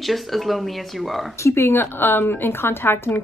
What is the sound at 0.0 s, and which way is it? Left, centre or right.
Speech, centre.